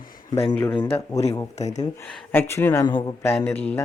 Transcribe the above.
ಬೆಂಗಳೂರಿಂದ ಊರಿಗೆ ಹೋಗ್ತಾ ಇದ್ದೀವಿ. ಆ್ಯಕ್ಚುಲಿ ನಾನು ಹೋಗೋ ಪ್ಲ್ಯಾನ್ ಇರಲಿಲ್ಲ.